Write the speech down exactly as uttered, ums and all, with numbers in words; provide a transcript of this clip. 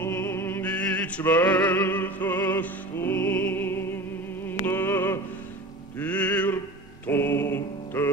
Die zwölfte Stunde der Tote.